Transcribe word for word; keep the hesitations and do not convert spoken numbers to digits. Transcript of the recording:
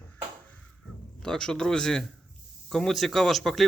Так що, друзі, кому цікава шпаклівка,